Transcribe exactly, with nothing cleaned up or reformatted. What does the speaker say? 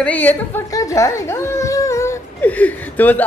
ये तो पक्का जाएगा। तो बस।